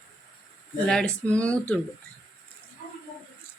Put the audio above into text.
ಉಲಾಡ್ smooth ಉಂಡು.